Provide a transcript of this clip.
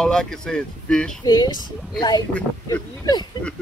All I can say is fish. Fish, like if you.